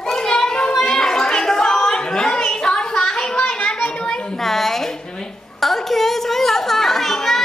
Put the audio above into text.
มีช้อนฟ้าให้ว่ายน้ำได้ด้วย ไหน ใช่ไหม โอเค ใช่แล้วค่ะ